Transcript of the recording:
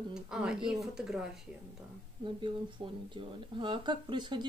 А, и фотографии, да. На белом фоне делали. А как происходили?